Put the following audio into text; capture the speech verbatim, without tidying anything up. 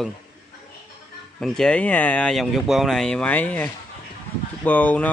Mình chế dòng turbo này máy turbo nó.